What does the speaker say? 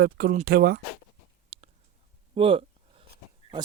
करून ठेवा व.